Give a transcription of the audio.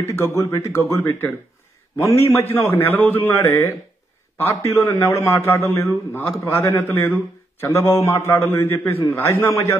గగ్గోలు పెట్టి గగ్గోలు పెట్టాడు. మొన్న ఈ మధ్యన ఒక నెల రోజుల నాడే పార్టీలో నన్ను ఎవరు మాట్లాడడం లేదు, నాకు ప్రాధాన్యత లేదు, చంద్రబాబు మాట్లాడడం లేదు అని చెప్పేసి రాజీనామా.